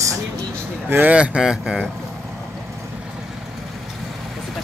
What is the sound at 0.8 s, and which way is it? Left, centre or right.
Speech, right.